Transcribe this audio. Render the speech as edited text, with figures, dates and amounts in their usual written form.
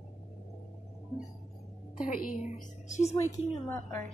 Their ears. She's waking him up, or